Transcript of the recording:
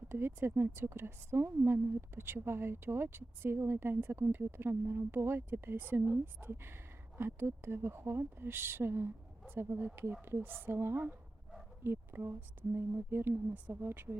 Подивіться на цю красу, в мене відпочивають очі цілий день за комп'ютером на роботі, десь у місті, а тут ти виходиш, це великий плюс села, і просто неймовірно насолоджуєшся.